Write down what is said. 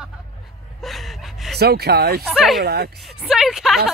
So cash, so relaxed. So cash.